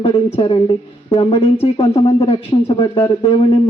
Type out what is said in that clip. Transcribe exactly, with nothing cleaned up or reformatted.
వెంబడించారండి. వెంబడించి కొంతమంది రక్షించబడ్డారు. దేవుని.